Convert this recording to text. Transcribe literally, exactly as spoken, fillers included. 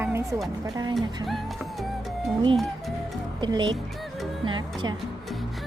างในสวนก็ได้นะคะ อุ้ย เป็นเล็ก นักจ้ะ